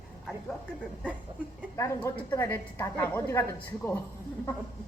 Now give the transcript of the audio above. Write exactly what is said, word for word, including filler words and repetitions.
안 좋았거든. 나는 어쨌든 간에 다, 다 어디 가든 즐거워.